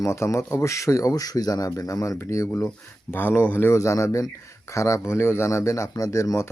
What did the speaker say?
মতামত অবশ্যই অবশ্যই জানাবেন। আমার ভিডিওগুলো ভালো হলেও জানাবেন, খারাপ হলেও জানাবেন। আপনাদের মতামত।